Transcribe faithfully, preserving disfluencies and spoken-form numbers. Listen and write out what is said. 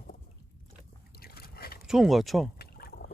좋은 것 같죠?